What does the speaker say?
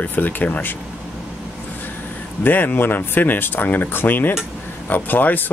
For the camera shake. Then when I'm finished, I'm going to clean it, apply